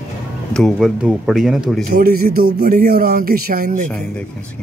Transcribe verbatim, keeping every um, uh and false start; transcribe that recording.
धूप धूप पड़ी है ना थोड़ी सी। थोड़ी सी धूप पड़ी है और आंख की शाइन देखें। शाइन देखें इसकी।